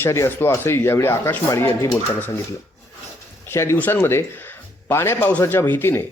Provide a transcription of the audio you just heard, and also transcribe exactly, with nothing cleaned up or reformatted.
विषारी असतो, असंही यावेळी आकाश माळी यांनी बोलताना सांगितलं. या दिवसांमध्ये पाण्या पावसाच्या भीतीने.